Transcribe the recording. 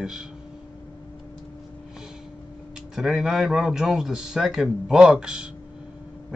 To 99, Ronald Jones the second, Bucks.